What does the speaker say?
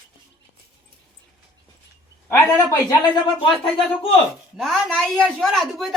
અરે દાદા, પૈસા લઈ જાઓ પણ બોસ થઈ જશો કો. ના ના યાર, શું રાધુભાઈ?